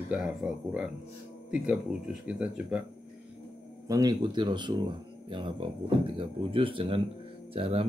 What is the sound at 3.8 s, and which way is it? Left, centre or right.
Speech, centre.